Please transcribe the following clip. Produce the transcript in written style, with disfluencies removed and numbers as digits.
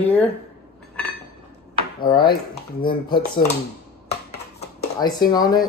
Here. All right, and then put some icing on it.